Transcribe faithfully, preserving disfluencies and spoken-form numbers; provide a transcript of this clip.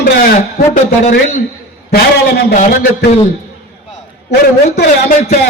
கூட்டத்தொடரில் பாராளுமன்ற அரங்கத்தில் ஒரு உள்துறை அமைச்சர்.